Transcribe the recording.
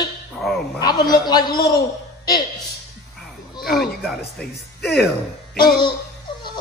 Oh my God. I'ma look like little itch. Oh my God, you gotta stay still.